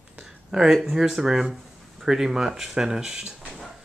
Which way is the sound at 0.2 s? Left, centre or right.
Centre.